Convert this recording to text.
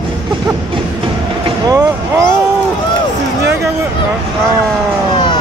Oh, oh! Sisniega.